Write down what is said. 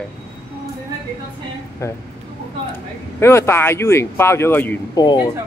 哇！你睇幾多車？係。都好多人喺。呢個大 U 型包咗個圓波。機場。